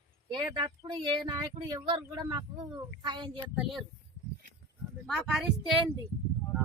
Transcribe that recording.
ఏ దత్తుడు ఏ నాయకుడు ఎవ్వరు కూడా మాకు సాయం చేస్తలేరు. మా పరిస్థితి ఏంది?